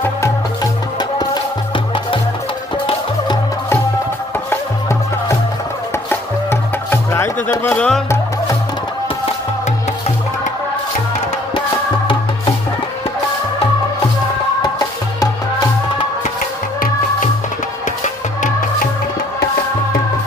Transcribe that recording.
ఆగితే సరిపోదు.